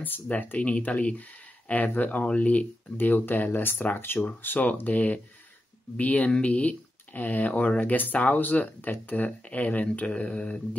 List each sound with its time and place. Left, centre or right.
0.0 s speech: left